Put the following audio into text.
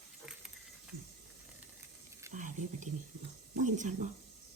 ป้ายเลยบัดนี้ มองเห็นชัดบ่